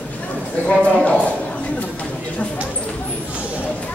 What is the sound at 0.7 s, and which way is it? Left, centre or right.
Speech, centre.